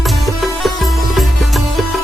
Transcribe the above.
(no speech)